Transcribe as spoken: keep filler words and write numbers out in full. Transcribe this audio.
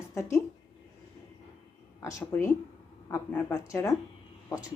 নাস্তাটি আশা করি আপনার বাচ্চারা পছন্দ।